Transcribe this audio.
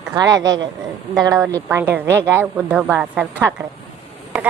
काळ्या दगडावरली पांढरी रेघ आहे उद्धव बाळासाहेब ठाकरे.